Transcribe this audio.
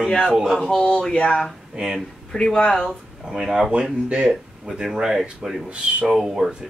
Full of them. Whole, yeah. And pretty wild. I mean, I went in debt with them racks, but it was so worth it.